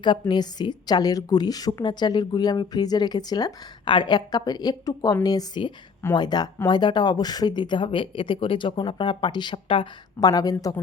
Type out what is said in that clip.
Cup নিয়েছি চালের গুঁড়ি, শুকনা চালের গুঁড়ি আমি ফ্রিজে রেখেছিলাম। আর 1 কাপের একটু কম নিয়েছি ময়দা। ময়দাটা অবশ্যই দিতে হবে, এতে করে যখন আপনারা পাটিসাপটা বানাবেন তখন।